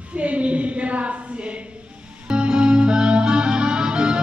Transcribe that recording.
E mil grasie.